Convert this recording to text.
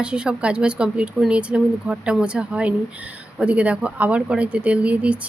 সব কাজবাজ কমপ্লিট করে নিয়েছিলাম, কিন্তু ঘরটা মোছা হয়নি। ওদিকে দেখো আবার কড়াইতে তেল দিয়ে দিচ্ছি।